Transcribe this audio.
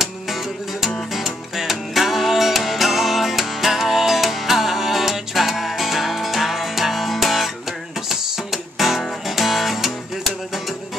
And night on night I try to learn to say goodbye.